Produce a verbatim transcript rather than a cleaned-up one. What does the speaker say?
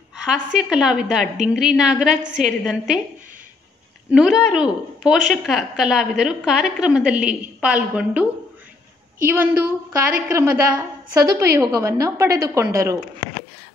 ಹಾಸ್ಯ ಕಲಾವಿದ ಡಿಂಗ್ರಿ ನಾಗರಾಜ್ ಸೇರಿದಂತೆ ನೂರಾರು ಪೋಷಕ ಕಲಾವಿದರು ಕಾರ್ಯಕ್ರಮದಲ್ಲಿ ಪಾಲ್ಗೊಂಡು ಈ ಒಂದು ಕಾರ್ಯಕ್ರಮದ ಸದುಪಯೋಗವನ್ನು ಪಡೆದುಕೊಂಡರು.